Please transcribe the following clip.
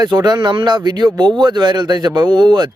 સોઢા નામના વિડીયો બહુ જ વાયરલ થાય છે, બહુ જ.